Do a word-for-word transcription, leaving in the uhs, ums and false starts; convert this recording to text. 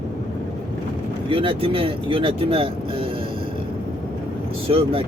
Yönetimi yönetime e, sövmek.